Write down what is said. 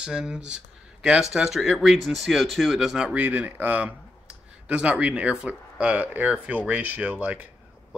Gas tester. It reads in CO2. It does not read in air fuel ratio like